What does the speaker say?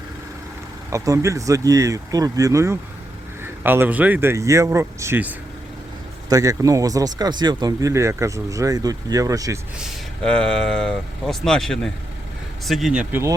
Автомобіль з однією турбіною, але вже йде Євро 6. Так як нового зразка, всі автомобілі, я кажу, вже йдуть Євро 6. Оснащені сидіння пілота.